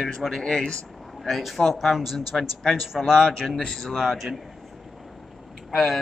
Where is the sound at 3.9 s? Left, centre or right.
Centre.